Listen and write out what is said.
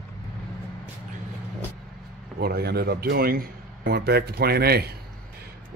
What I ended up doing, I went back to plan A.